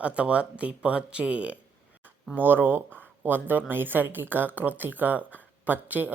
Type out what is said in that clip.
ಅಥವಾ ದೀಪ ಹಚ್ಚಿ. 3. ಒಂದು ನೈಸರ್ಗಿಕ ಕೃತಕ ಪಚ್ಚೆ.